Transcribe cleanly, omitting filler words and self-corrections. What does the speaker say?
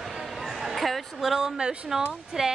Coach, a little emotional today.